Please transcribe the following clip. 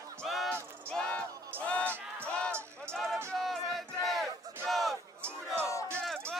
Va, va, va, va. Mandale prove, 3, 2, 1, tiempo.